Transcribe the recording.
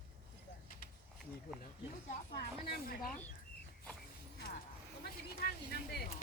มีพุ่นแล้ว จะเอาผ้ามานำอยู่บ่ มันจะมีทางนี้นำเด้